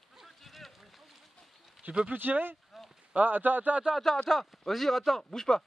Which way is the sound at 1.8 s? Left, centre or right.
Right.